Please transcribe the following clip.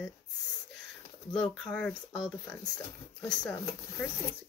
Low carbs, all the fun stuff. So the first things